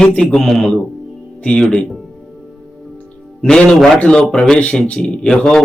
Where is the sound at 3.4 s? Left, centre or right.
Centre.